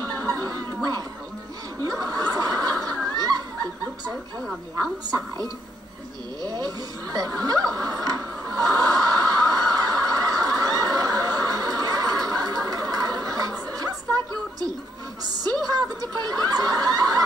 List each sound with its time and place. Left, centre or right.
0.3 s a sound: right
1.8 s snicker: right
5.0 s a woman's voice: right
6.4 s television: right
15.2 s snicker: right